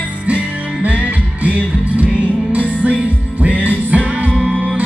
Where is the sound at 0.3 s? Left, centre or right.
Right.